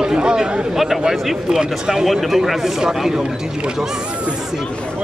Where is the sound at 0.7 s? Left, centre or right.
Centre.